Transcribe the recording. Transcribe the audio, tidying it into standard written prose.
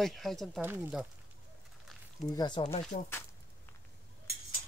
280.000 đồng. Đùi gà giòn Lai Châu.